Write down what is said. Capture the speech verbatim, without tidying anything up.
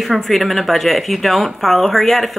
From Freedom in a Budget. If you don't follow her yet, if